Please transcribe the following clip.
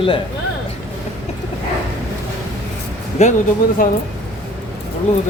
അല്ലേ? ഇതാ 150 സാധനം ഫുള്ള്.